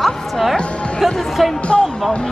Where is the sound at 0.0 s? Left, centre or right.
Centre.